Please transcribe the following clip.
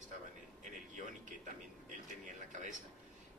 Estaba en el guión y que también él tenía en la cabeza.